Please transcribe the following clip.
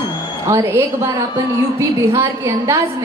और एक बार अपन यूपी बिहार के अंदाज में।